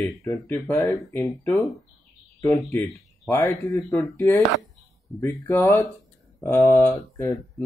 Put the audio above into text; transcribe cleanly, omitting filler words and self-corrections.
25 into 28. Why it is 28? Because